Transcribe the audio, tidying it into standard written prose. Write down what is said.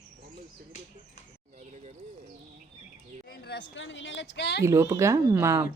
ఈ లోపుగా మా